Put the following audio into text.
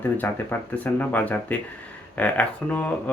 যেতে পারতেছেন না বা যাতে এখনও।